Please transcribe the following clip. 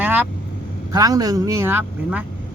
นะครับ ครั้งหนึ่งนี่นะครับเห็นไหม